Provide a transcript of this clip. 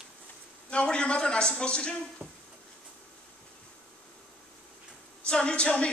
Now, what are your mother and I supposed to do? Son, you tell me.